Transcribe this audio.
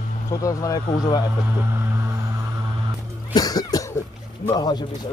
Jsou to takzvané kouřové efekty. No, že by se